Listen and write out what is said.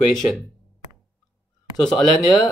Question. So soalan dia,